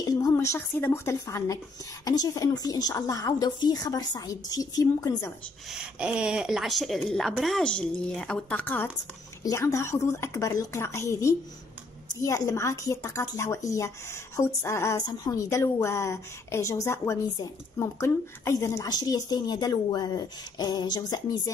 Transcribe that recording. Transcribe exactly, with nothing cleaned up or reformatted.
المهم الشخص هذا مختلف عنك. أنا شايفه انه في ان شاء الله عوده وفي خبر سعيد، في في ممكن زواج. آه العش... الأبراج اللي أو الطاقات اللي عندها حظوظ أكبر للقراءة هذه هي اللي معاك، هي الطاقات الهوائية، حوت، آه، سامحوني، دلو، آه، جوزاء وميزان. ممكن أيضا العشريه الثانية دلو، آه، جوزاء، ميزان.